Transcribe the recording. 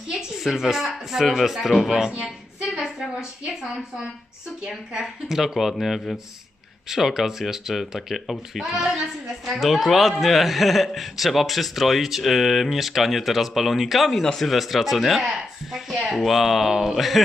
Świeci, Sylwestrowa. Właśnie sylwestrową, świecącą sukienkę. Dokładnie, więc przy okazji jeszcze takie outfity. Balony na Sylwestra. Dokładnie. Trzeba przystroić mieszkanie teraz balonikami na Sylwestra, co nie? Jest, tak jest. Wow.